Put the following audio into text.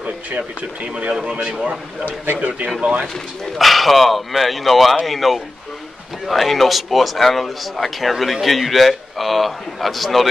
Championship team in the other room anymore? Do you think they're at the end of the line? Oh man, you know, I ain't no sports analyst. I can't really give you that. I just know.